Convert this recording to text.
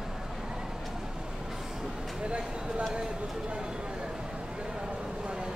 এটা কিন্তু লাগাই।